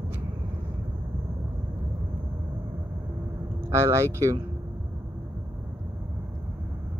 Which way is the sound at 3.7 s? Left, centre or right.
Right.